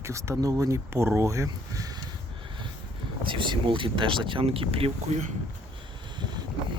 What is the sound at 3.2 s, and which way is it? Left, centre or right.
Speech, right.